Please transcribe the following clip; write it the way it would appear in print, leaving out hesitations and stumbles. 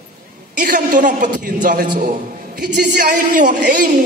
I khantouna Pathen jal hi chu. Hiche jeh a hi mihon eimu